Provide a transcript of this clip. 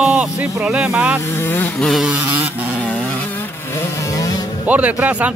Sin problemas. Por detrás.